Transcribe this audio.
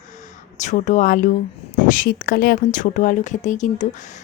ছোটো আলু, শীতকালে এখন ছোটো আলু খেতেই কিন্তু।